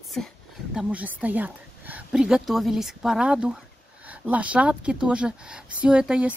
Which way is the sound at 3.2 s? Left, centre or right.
Centre.